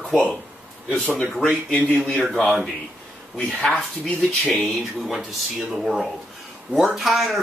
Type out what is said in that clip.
Quote is from the great Indian leader Gandhi. We have to be the change we want to see in the world. We're tired.